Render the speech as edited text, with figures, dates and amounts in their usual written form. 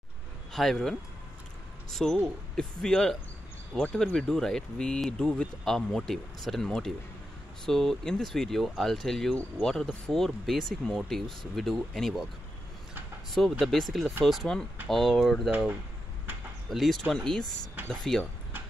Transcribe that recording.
Hi everyone. So if we are, whatever we do, right, we do with our motive, certain motive. So in this video, I'll tell you what are the four basic motives we do any work. So basically the first one or the least one is the fear.